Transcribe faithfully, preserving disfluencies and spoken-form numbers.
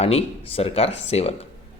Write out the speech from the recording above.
आणि सरकार सेवक.